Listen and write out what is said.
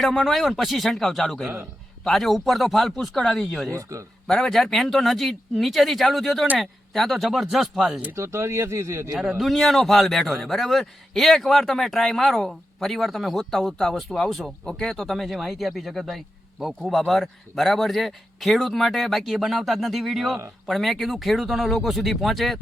રમવાનો આવ્યો ને પછી છંટકાવ ચાલુ કર્યો છે. તો આજે ઉપર તો ફાલ પુષ્કળ આવી ગયો છે. પુષ્કળ. બરાબર, જ્યારે પેન તો નજીક નીચેથી ચાલુ થયો હતો ને ત્યાં તો જબરજસ્ત ફાલ છે. એ તો તળિયેથી છે. અરે દુનિયાનો ફાલ બેઠો છે, બરાબર. એકવાર તમે ટ્રાય મારો, ફરીવાર તમે હોદતા હોદતા આ વસ્તુ આવશો. ઓકે, તો તમે જે માહિતી આપી જગતભાઈ, બહુ ખૂબ આભાર. બરાબર છે, ખેડૂત માટે બાકી એ બનાવતા જ નથી વિડીયો, પણ મેં કીધું ખેડૂતોનો લોકો સુધી પહોંચે.